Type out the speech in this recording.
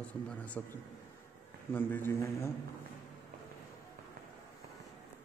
सुंदर है सब। नंदी जी हैं यहाँ।